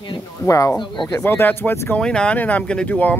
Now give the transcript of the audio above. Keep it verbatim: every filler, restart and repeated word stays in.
Well, okay. Well, that's what's going on, and I'm going to do all